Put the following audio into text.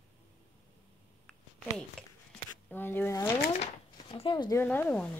Fake. You want to do another one? Okay, let's do another one.